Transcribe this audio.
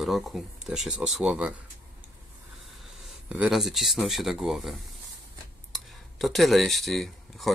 Roku, też jest o słowach. Wyrazy cisną się do głowy. To tyle, jeśli chodzi.